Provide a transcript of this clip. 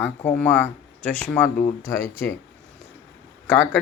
આંખોમાં ચશ્મા દૂર થાય છે. કાકડી.